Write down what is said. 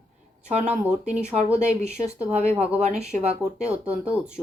6 নম্বর, তিনি সর্বদাই বিশ্বস্তভাবে ভগবানের সেবা করতে অত্যন্ত উৎসুক।